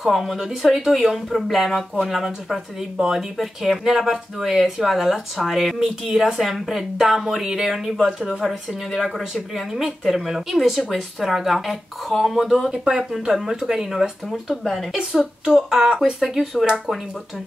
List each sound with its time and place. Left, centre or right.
0.0 s speech: centre
16.2 s speech: centre